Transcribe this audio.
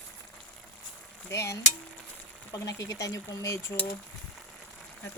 Then, kapag nakikita nyo pong medyo